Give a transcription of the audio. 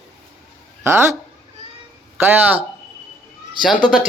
हा काय हा? शांतता.